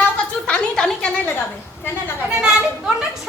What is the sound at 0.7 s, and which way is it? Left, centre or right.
Speech, centre.